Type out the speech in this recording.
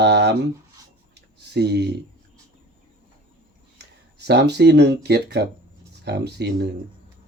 3 4 3417 ครับ 341